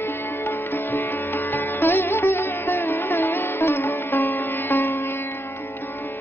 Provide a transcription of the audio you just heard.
(no speech)